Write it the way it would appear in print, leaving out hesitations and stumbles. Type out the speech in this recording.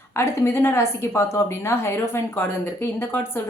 அடுத்து மிதுன ராசிக்கு பார்த்தோம் அப்படின்னா ஹைரோஃபைன் கார்டு வந்திருக்கு. இந்த கார்டு சொல்ற